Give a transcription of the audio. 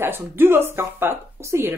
Som du har skapat och så ger du.